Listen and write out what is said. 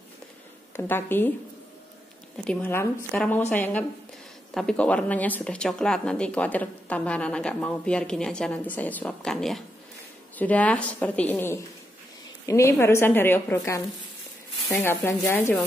Kentucky tadi malam. Sekarang mau saya anggap, tapi kok warnanya sudah coklat, nanti khawatir tambahan anak nggak mau, biar gini aja nanti saya suapkan ya. Sudah seperti ini. Ini barusan dari obrokan. Saya nggak belanja, cuma